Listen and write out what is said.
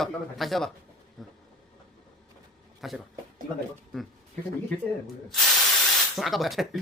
다시 잡아. 응. 다시 해봐. 이건가 이거? 응. 이게 제일 세 원래. 그럼 아까 뭐야?